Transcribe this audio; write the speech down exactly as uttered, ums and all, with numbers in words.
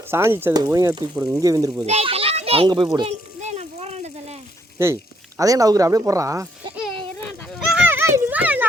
சாஞ்சிச்சு அது, ஒழுங்கா தூக்கி போடுங்க. இங்கே விழுந்துட்டு போகுது, அங்கே போய் போடு. டேய், நான் போறேன்டா தல. ஏய், அதே அவுக்குற, அப்படியே போடுறான். ஏய், இருடா தல.